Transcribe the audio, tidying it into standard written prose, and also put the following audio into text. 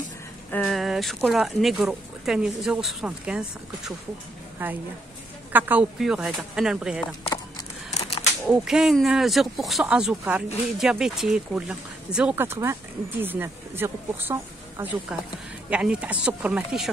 Chocolat negro تاني 0.75، كتشوفوا ها هي cacao pur، هذا أنا نبغي هذا. وكاين 0% azúcar les diabétiques ولا 0.99، 0% azúcar، يعني تاع السكر ما فيش.